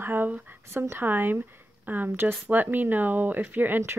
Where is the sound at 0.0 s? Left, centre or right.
Right.